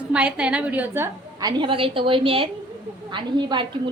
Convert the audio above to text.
माहीत नाही ना व्हिडिओचं. आणि हे बघा, इथं वहिनी आहेत आणि ही बारकी मुलगी.